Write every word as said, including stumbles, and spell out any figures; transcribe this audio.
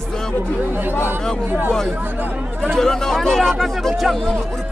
Yaba umuganga, yaba umurwayi, kugera no ku muntu uri.